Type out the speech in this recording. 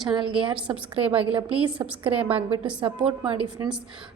ಚಾನಲ್ಗೆ ಯಾರು ಸಬ್ಸ್ಕ್ರೈಬ್ ಆಗಿಲ್ಲ, ಪ್ಲೀಸ್ ಸಬ್ಸ್ಕ್ರೈಬ್ ಆಗಿಬಿಟ್ಟು ಸಪೋರ್ಟ್ ಮಾಡಿ ಫ್ರೆಂಡ್ಸ್.